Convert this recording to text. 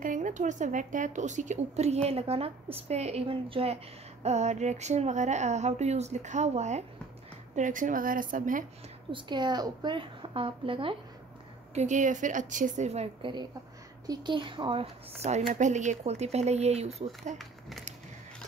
करेंगे ना, थोड़ा सा वेट है तो उसी के ऊपर ये लगाना। इस पर इवन जो है डायरेक्शन वगैरह, how to use लिखा हुआ है, डायरेक्शन वगैरह सब है, उसके ऊपर आप लगाएं क्योंकि ये फिर अच्छे से वर्क करेगा, ठीक है। और सॉरी, मैं पहले ये खोलती, पहले ये यूज़ होता है।